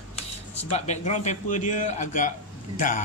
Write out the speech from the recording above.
Sebab background paper dia agak dark.